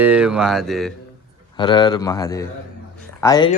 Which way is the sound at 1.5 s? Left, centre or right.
Centre.